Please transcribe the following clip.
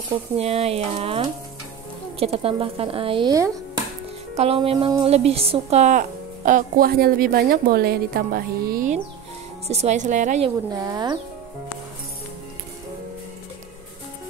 Secukupnya ya. Kita tambahkan air. Kalau memang lebih suka kuahnya lebih banyak boleh ditambahin sesuai selera ya Bunda.